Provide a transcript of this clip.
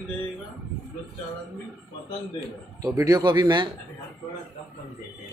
तो वीडियो को अभी मैं।